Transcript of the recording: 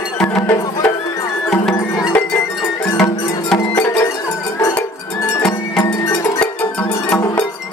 (no speech)